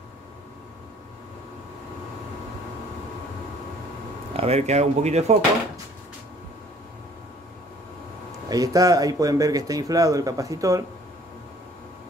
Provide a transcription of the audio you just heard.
A ver que haga un poquito de foco. Ahí está, ahí pueden ver que está inflado el capacitor.